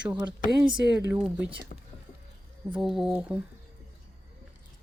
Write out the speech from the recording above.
Що гортензія любить вологу.